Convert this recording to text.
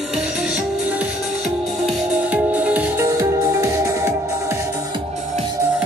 (no speech)